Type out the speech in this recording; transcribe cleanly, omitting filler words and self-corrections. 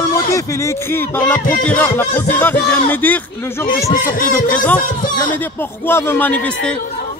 Le motif, il est écrit par la procureure. La procureure, il vient me dire, le jour où je suis sorti de prison, il vient me dire pourquoi vous manifestez.